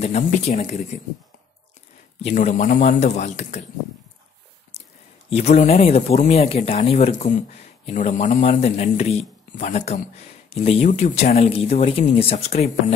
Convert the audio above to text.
நம்பிக்கை எனக்கு இருக்குது. என்னோட மனமார்ந்த வாழ்த்துக்கள். இவ்வளோ நேரம் இதை பொறுமையாக கேட்ட அனைவருக்கும் என்னோட மனமார்ந்த நன்றி, வணக்கம். இந்த யூடியூப் சேனலுக்கு இது வரைக்கும் நீங்கள் சப்ஸ்கிரைப் பண்ண